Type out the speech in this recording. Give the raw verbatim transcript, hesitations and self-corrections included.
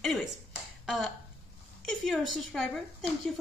Anyways, uh, if you're a subscriber, thank you for